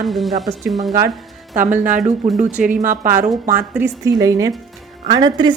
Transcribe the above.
ગંગા, પશ્ચિમ બંગાળ, તામિલનાડુ, પુડુચેરીમાં પારો 35થી લઈને 38.